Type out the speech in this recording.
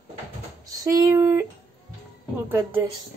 See, look at this.